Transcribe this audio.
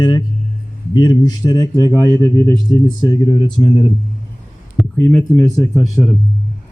Bir müşterek ve gayede birleştiğiniz sevgili öğretmenlerim, kıymetli meslektaşlarım.